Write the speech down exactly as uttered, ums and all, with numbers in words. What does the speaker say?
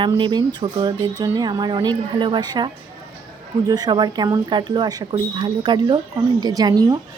নেবেন, ছোটদের জন্যে আমার অনেক ভালোবাসা। পুজো সবার কেমন কাটলো? আশা করি ভালো কাটলো, কমেন্টে জানিও।